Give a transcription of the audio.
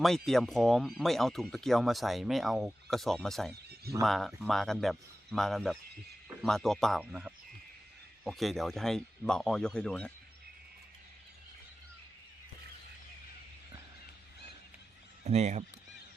ไม่เตรียมพร้อม ไม่เอาถุงตะเกียวมาใส่ ไม่เอากระสอบมาใส่ มากันแบบ มาตัวเปล่านะครับ โอเค เดี๋ยวจะให้บ่าวอ้อยกให้ดูนะ นี่ครับ